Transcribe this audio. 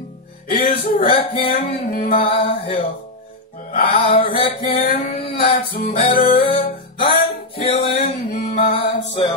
is wrecking my health, but I reckon that's better than killing myself.